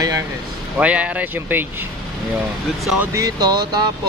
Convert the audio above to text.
YRS. YRS yung page. Ayun. Goods ako dito, tapos.